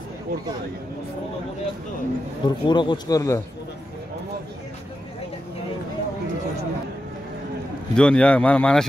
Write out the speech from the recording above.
O'rtadagi. Bir qo'ra qo'chqorlar. Videoni ya mana shu.